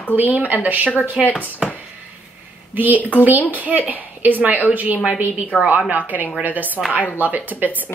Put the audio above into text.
Gleam and the Sugar Kit. The Gleam Kit is my OG, my baby girl. I'm not getting rid of this one. I love it to bits and